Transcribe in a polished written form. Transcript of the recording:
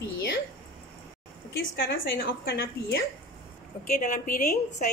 Ya. Okey, sekarang saya nak offkan api ya. Okey, dalam piring saya